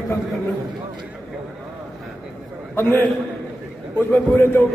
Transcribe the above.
काम करना है। हमने उसमें पूरे।